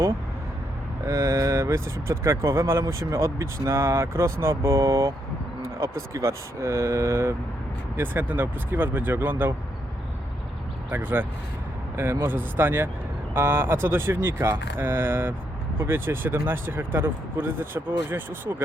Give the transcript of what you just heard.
Bo jesteśmy przed Krakowem, ale musimy odbić na Krosno, bo opryskiwacz jest chętny na opryskiwacz, będzie oglądał. Także może zostanie. A co do siewnika, powiecie, 17 hektarów kukurydzy, trzeba było wziąć usługę.